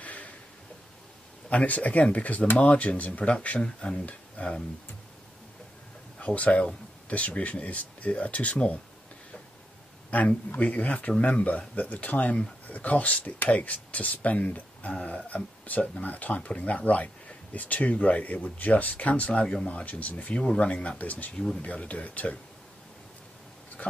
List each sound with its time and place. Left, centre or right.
0.0 s a sound: left
1.5 s speech: left
3.6 s speech: centre
6.1 s speech: left
10.1 s speech: left
14.9 s speech: centre
15.2 s speech: left
19.8 s speech: left
20.4 s speech: centre
21.0 s speech: left
23.8 s dog: left